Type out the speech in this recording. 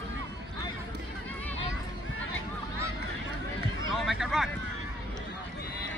Go, make that run.